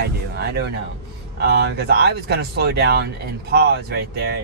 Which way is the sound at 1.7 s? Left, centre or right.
Right.